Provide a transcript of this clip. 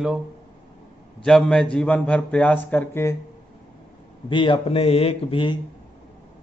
लो, जब मैं जीवन भर प्रयास करके भी अपने एक भी।